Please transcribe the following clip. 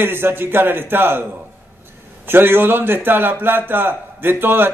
Es achicar al Estado. Yo digo, ¿dónde está la plata de toda